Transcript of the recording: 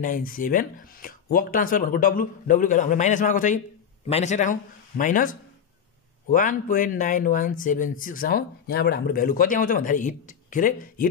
Work transfer भनेको W, डब्लुको value हाम्रो माइनसमा आएको छ है, माइनसै राखौँ, -1.9176 आउँ। यहाँबाट हाम्रो भ्यालु कति आउँछ भन्दाखेरि हिट के अरे हिट।